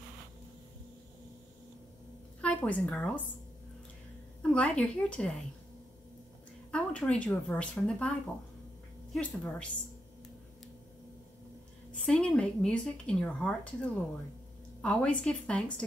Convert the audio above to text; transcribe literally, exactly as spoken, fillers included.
Hi, boys and girls. I'm glad you're here today. I want to read you a verse from the Bible. Here's the verse. Sing and make music in your heart to the Lord. Always give thanks to